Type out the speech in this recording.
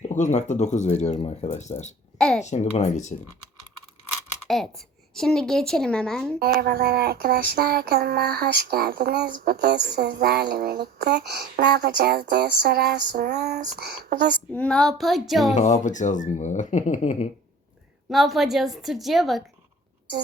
9.9 veriyorum arkadaşlar. Evet. Şimdi buna geçelim. Evet. Şimdi geçelim hemen. Merhabalar arkadaşlar, kanalıma hoş geldiniz. Bugün sizlerle birlikte ne yapacağız diye sorarsınız. Bugün Ne yapacağız? Ne yapacağız mı? Ne yapacağız? Türkçe'ye bak.